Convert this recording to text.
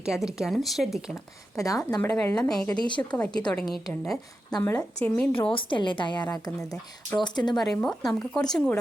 ക്കാതിരിക്കാനും ശ്രദ്ധിക്കണം. അപ്പോൾ ഇതാ നമ്മുടെ വെള്ളം ഏകദേശമൊക്കെ വറ്റി തുടങ്ങിയിട്ടുണ്ട്. നമ്മൾ ചെമ്മീൻ റോസ്റ്റ് അല്ലേ തയ്യാറാക്കുന്നത്. റോസ്റ്റ് എന്ന് പറയുമ്പോൾ നമുക്ക് കുറച്ചും കൂടെ